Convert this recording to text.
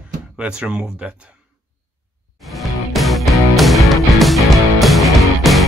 Let's remove that.